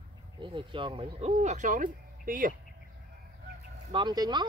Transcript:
នេះនៅខ្យងមិញអូអាខ្យងនេះទីដំចេញមក។